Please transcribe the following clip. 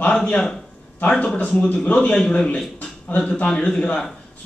பாரதியார் தாழ்த்தப்பட்ட சமூகத்துக்கு விரோதியாகி விடவில்லை. அதற்கு தான் எழுதுகிறார்.